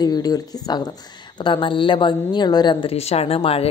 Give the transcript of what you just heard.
വീഡിയോയിലേക്ക് സ്വാഗതം. അപ്പോൾ നല്ല ഭംഗിയുള്ള ഒരു അന്തരീക്ഷമാണ്. മഴ.